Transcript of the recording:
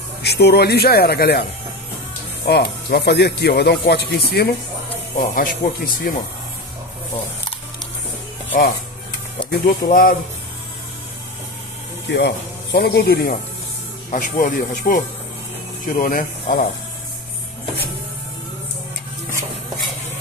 Estourou ali, já era, galera. Ó, você vai fazer aqui, ó. Vai dar um corte aqui em cima. Ó, raspou aqui em cima, ó. Ó. Vai vir do outro lado. Aqui, ó. Só na gordurinha, ó. Raspou ali, raspou? Tirou, né? Olha lá.